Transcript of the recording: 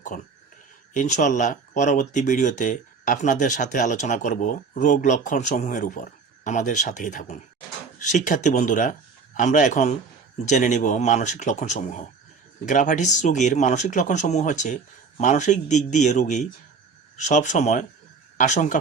লক্ষণ। ইনশাআল্লাহ পরবর্তী ভিডিওতে আপনাদের সাথে আলোচনা করব রোগ লক্ষণ সমূহের উপর। আমাদের সাথেই থাকুন। শিক্ষার্থী বন্ধুরা, আমরা এখন জেনে নিব মানসিক লক্ষণসমূহ। গ্রাফাইটিস রোগীর মানসিক লক্ষণসমূহ হচ্ছে, মানসিক দিক দিয়ে রোগী সব সময় আশঙ্কা।